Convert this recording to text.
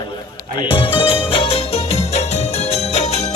आइए।